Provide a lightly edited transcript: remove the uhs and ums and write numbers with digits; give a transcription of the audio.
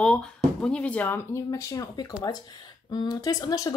Bo nie wiedziałam i nie wiem, jak się nią opiekować. To jest od naszego